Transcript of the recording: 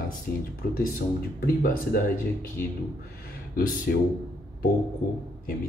A senha de proteção de privacidade aqui do seu Poco.